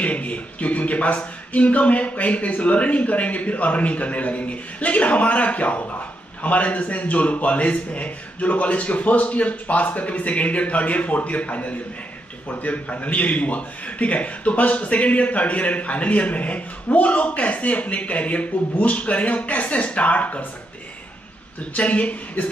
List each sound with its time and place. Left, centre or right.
0.0 s a man's voice: left
21.7 s a man's voice: left